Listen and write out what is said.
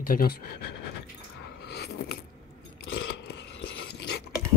いただきます。